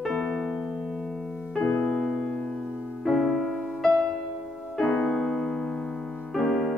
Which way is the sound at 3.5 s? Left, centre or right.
Centre.